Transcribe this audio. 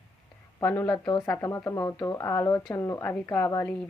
పనులతో సతమతమవుతూ ఆలోచనలు అవి కావాలి.